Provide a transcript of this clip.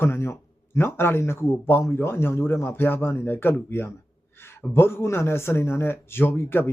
ခုနှစ်ညွန့်နော်အဲ့ဒါလေးနှစ်ခုကိုပေါင်းပြီးတော့ညောင်ကျိုးထဲမှာဖျားပန်းအနေနဲ့ကတ်လူပေးရမယ်။ဗုဒ္ဓခုနံနဲ့စနေနံနဲ့ရောပြီးကတ်ပြီး။